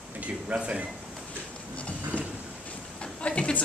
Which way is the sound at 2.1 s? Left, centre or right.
Left.